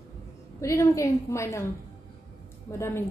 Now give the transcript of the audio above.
Pwede naman kayong kumain ng madaming.